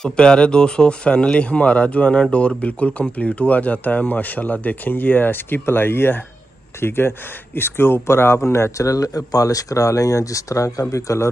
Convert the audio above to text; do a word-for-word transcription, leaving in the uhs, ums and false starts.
तो प्यारे दोस्तों, फाइनली हमारा जो है ना डोर बिल्कुल कंप्लीट हुआ जाता है माशाल्लाह। देखें, ये ऐश की प्लाई है, ठीक है। इसके ऊपर आप नेचुरल पॉलिश करा लें या जिस तरह का भी कलर।